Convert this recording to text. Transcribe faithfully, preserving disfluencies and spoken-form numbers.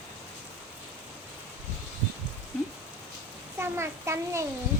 สมัครตำแหน่ง